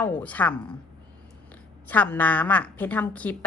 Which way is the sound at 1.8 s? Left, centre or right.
Centre.